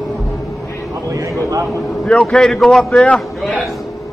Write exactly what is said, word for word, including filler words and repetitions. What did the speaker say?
Probably angle that one. You okay to go up there? Yes.